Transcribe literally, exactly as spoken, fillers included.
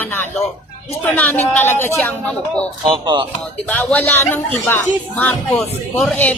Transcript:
Manalo. Gusto namin talaga siyang maupo. Opo. O, di ba? Wala nang iba. Marcos, forever.